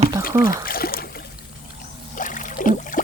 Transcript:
ปลาค่อ